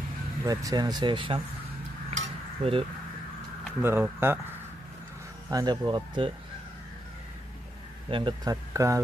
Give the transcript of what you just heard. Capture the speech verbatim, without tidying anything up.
വെച്ചതിന് ശേഷം ഒരു ബറോക്ക, അതിന്റെ പുറത്ത് രണ്ട് തക്കാളി.